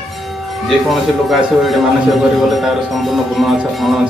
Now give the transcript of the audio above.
ଯେକୌଣସି ଲୋକ ଆସିବ ଏଠି ମାନସିକ କରି ଗଲେ ତାର ସମ୍ପୂର୍ଣ୍ଣ ପୂର୍ଣ୍ଣ ଆଶା ମନ।